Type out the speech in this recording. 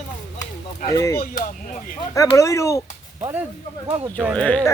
အေး ဘလို့ကြီးတို့။ ဘာလဲ ငါ့ကို ပြန်တယ်။